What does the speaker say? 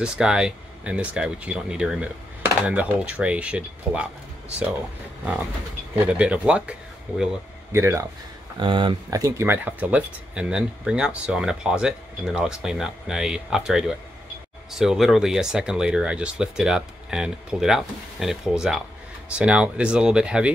This guy and this guy, which you don't need to remove. And then the whole tray should pull out. So with a bit of luck, we'll get it out. I think you might have to lift and then bring out. So I'm going to pause it and then I'll explain that after I do it. So literally a second later, I just lift it up and pulled it out, and it pulls out. So now this is a little bit heavy.